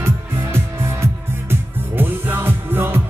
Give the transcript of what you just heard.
Und auch noch.